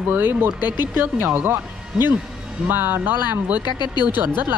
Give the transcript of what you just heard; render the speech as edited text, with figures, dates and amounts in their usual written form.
Với một cái kích thước nhỏ gọn nhưng mà nó làm với các cái tiêu chuẩn rất là